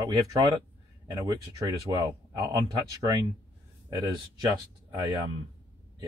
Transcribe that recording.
But we have tried it and it works a treat as well. On touchscreen, it is just a